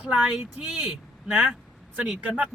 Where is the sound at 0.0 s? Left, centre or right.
Centre.